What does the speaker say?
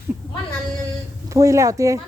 มันอัน พุยแล้วติ